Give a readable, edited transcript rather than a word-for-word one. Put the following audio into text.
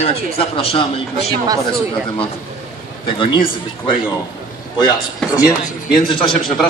Maciek, zapraszamy i prosimy o parę słów na temat tego niezwykłego pojazdu. W międzyczasie przepraszam.